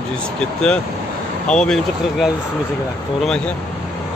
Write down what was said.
Isib ketdi. Havo menimcha 40 gradus bo'lsa kerak, to'g'rimi aka?